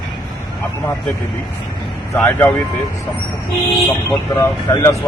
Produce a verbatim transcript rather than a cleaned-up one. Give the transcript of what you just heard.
आत्महत्या केली. जायगाव येथे संप संपतराव कैलास.